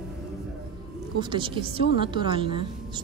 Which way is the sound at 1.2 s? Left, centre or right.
Centre.